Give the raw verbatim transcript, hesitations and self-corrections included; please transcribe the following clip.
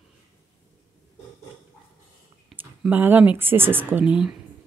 బాగా మిక్స్ చేసేసుకొని.